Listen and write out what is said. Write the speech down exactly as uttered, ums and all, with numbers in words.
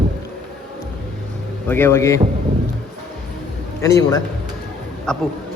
Okay okay, എനിക്കും കൂടെ അപ്പു.